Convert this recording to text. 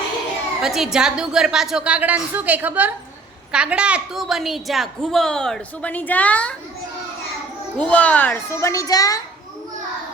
પછી જાદુગર પાછો કાગડાને શું કે ખબર? કાગડા, તું બની જા ઘુવડ. શું બની જા? ઘુવડ. શું બની જા?